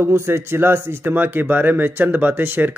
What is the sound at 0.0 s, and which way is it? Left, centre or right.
A man's voice, right.